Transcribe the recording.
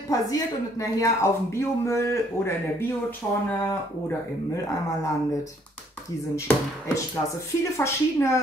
Passiert und es nachher auf dem Biomüll oder in der Biotonne oder im Mülleimer landet. Die sind schon echt klasse. Viele verschiedene.